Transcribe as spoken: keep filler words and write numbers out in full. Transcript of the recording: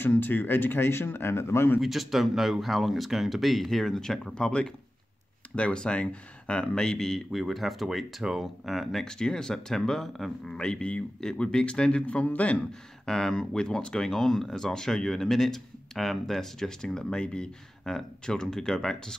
To education, and at the moment we just don't know how long it's going to be here in the Czech Republic. They were saying uh, maybe we would have to wait till uh, next year, September, and maybe it would be extended from then. Um, with what's going on, as I'll show you in a minute, um, they're suggesting that maybe uh, children could go back to